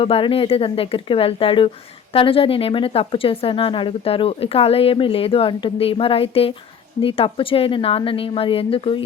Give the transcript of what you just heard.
భరణి అయితే తన దగ్గరికి వెళ్తాడు. తనుజ నేనేమైనా తప్పు చేశానా అని అడుగుతారు. ఇక అలా ఏమీ లేదు అంటుంది. మరి అయితే నీ తప్పు చేయని నాన్నని మరి ఎందుకు?